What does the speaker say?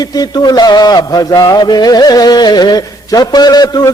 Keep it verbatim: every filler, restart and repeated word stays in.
तुला भजावे चपल.